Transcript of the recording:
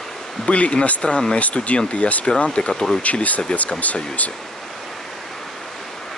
Были иностранные студенты и аспиранты, которые учились в Советском Союзе.